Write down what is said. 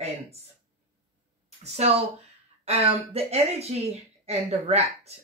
Ends. So the energy and the rat.